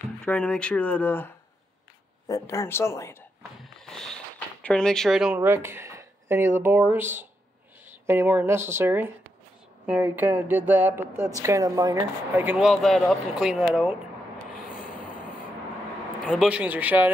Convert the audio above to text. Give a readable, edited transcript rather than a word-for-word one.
Trying to make sure that, that darn sunlight. Trying to make sure I don't wreck any of the bores any more than necessary. I already kind of did that, but that's kind of minor. I can weld that up and clean that out. The bushings are shot.